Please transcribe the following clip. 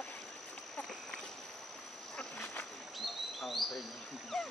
អោព្រិញ។